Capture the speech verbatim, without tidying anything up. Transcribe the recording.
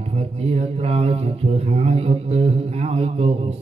ជាត្រើយខ្ញុំធ្វើឲ្យឧទ្ទិសឲ្យកុ